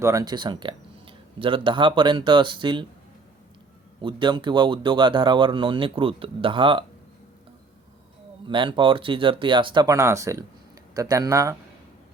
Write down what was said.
उमेदवारांची संख्या जर 10पर्यंत असतील, उद्यम किंवा उद्योग आधारावर नोंदणीकृत 10 मॅनपॉवरची जर ती आस्थापना असेल, तर त्यांना.